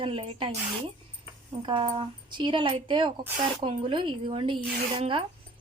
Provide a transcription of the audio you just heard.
Late అయింది. ఇంకా చీరలు అయితే ఒక్కొక్కసారి కొంగులు ఇదిగోండి ఈ విధంగా.